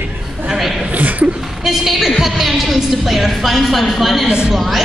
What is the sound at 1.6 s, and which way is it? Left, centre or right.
A woman's voice, centre.